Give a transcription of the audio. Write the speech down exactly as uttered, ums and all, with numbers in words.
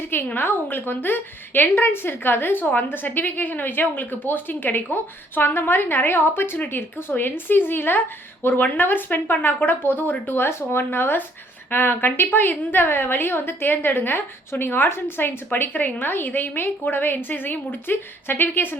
வச்சிருக்கீங்கன்னா உங்களுக்கு வந்து என்ட்ரன்ஸ் இருக்காது. ஸோ அந்த சர்டிஃபிகேஷனை வச்சே உங்களுக்கு போஸ்டிங் கிடைக்கும். ஸோ அந்த மாதிரி நிறைய ஆப்பர்ச்சுனிட்டி இருக்குது. ஸோ என்சிசியில் ஒரு one hour spend பண்ணால் கூட போதும், ஒரு two hours, one hours. கண்டிப்பாக இந்த வழியை வந்து தேர்ந்தெடுங்க. ஸோ நீங்கள் arts and science படிக்கிறீங்கன்னா இதையுமே கூடவே என்சிசியும் முடித்து சர்டிஃபிகேஷன்.